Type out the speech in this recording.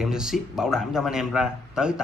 Em sẽ ship bảo đảm cho mấy anh em ra tới.